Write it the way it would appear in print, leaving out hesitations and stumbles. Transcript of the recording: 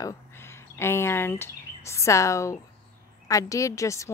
And so I did just